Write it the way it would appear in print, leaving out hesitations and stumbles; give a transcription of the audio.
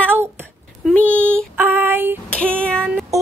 Help me, I can.